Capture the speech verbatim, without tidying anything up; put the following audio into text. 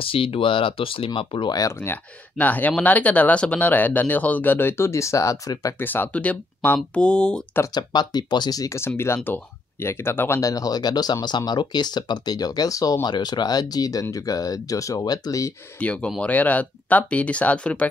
C dua ratus lima puluh R-nya. Nah, yang menarik adalah sebenarnya Daniel Holgado itu di saat free practice satu dia mampu tercepat di posisi kesembilan tuh. Ya, kita tahu kan Daniel Holgado sama-sama rookies seperti Joel Kelso, Mario Suryo Aji, dan juga Joshua Whatley, Diogo Moreira. Tapi di saat free practice